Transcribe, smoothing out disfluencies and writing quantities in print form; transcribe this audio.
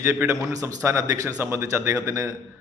BJPയുടെ മുൻ സംസ്ഥാന അധ്യക്ഷനെ സംബന്ധിച്ച് അദ്ദേഹത്തിന്